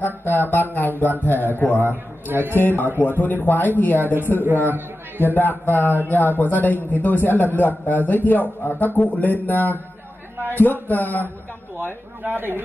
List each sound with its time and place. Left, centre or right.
0.0 s speech: left
1.7 s a man's voice: right
2.5 s speech: left
4.0 s a man's voice: right
5.2 s speech: left
12.2 s a man's voice: right